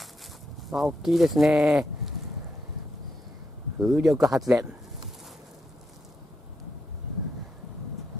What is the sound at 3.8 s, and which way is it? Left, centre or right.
Speech, centre.